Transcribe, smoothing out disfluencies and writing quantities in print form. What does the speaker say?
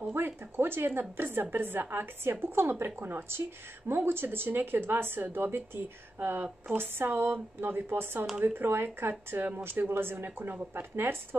Ovo je takođe jedna brza, brza akcija, bukvalno preko noći. Moguće da će neki od vas dobiti posao, novi posao, novi projekat, možda i ulaze u neko novo partnerstvo.